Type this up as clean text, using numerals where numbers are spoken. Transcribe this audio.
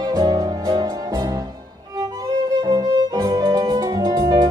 (no speech)